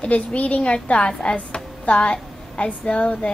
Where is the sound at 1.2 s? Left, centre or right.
Left.